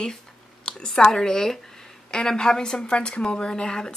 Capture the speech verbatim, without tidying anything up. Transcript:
Saturday, and I'm having some friends come over, and I haven't